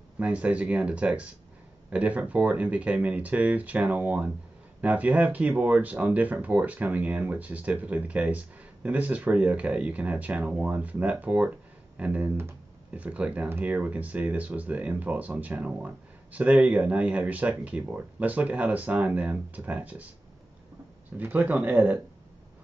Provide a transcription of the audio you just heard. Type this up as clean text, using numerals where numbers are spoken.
MainStage again detects a different port, MPK Mini 2, channel 1. Now if you have keyboards on different ports coming in, which is typically the case, then this is pretty okay. You can have channel 1 from that port, and then if we click down here, we can see this was the impulse on channel 1. So there you go. Now you have your second keyboard. Let's look at how to assign them to patches. So if you click on Edit,